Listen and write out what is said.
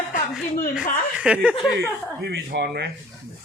ปรับกี่หมื่นคะ พี่มีทอนไหม